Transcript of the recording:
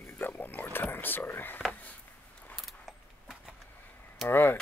Need that one more time, sorry. All right.